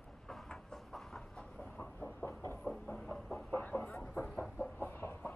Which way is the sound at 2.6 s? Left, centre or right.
Centre.